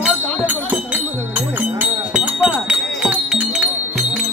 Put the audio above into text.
அப்பா.